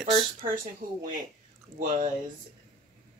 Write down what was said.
First person who went was